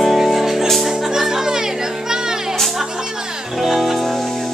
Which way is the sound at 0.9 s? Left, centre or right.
Centre.